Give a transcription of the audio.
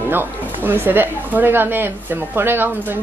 のお店で、これが名物で、もこれが本当に。